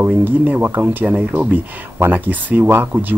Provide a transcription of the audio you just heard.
Wengine wa kaunti ya Nairobi wanakisiwa.